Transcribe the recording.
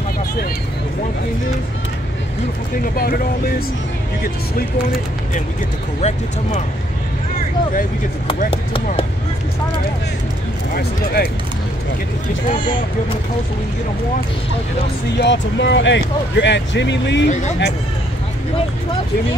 Like I said, the one thing is, the beautiful thing about it all is, you get to sleep on it and we get to correct it tomorrow. Okay, we get to correct it tomorrow. Okay? All right, so look, hey, get those off, give them the coat so we can get them washed. And I'll see y'all tomorrow. Hey, you're at Jimmy Lee. At Jimmy.